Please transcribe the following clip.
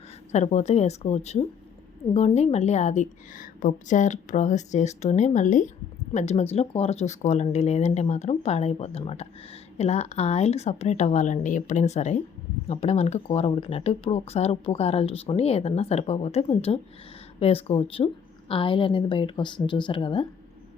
సరిపోతే వేసుకోవచ్చు. ఇంకోండి మళ్ళీ అది పప్పుచారు ప్రాసెస్ చేస్తూనే మళ్ళీ మధ్య మధ్యలో కూర చూసుకోవాలండి, లేదంటే మాత్రం పాడైపోద్ది అనమాట. ఇలా ఆయిల్ సపరేట్ అవ్వాలండి ఎప్పుడైనా సరే, అప్పుడే మనకు కూర ఉడికినట్టు. ఇప్పుడు ఒకసారి ఉప్పు కారాలు చూసుకొని ఏదన్నా సరిపోతే కొంచెం వేసుకోవచ్చు. ఆయిల్ అనేది బయటకు వస్తుంది చూసారు కదా.